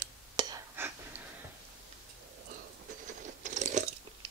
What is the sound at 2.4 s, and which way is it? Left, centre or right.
Chewing, right.